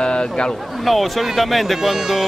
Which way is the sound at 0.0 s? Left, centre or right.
Left.